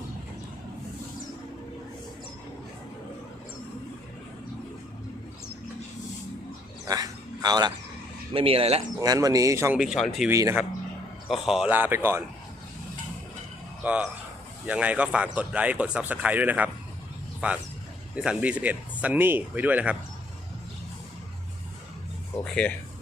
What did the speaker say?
อ่ะ เอาละ ไม่มีอะไรแล้ว งั้นวันนี้ช่อง Big Chon TV นะครับ ก็ขอลาไปก่อน ก็ยังไงก็ฝากกดไลค์กด Subscribe ด้วยนะครับ ฝากนิสสัน B11 Sunny ไว้ด้วยนะครับ โอเค